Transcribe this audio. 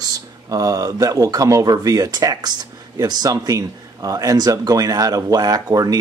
That will come over via text if something ends up going out of whack or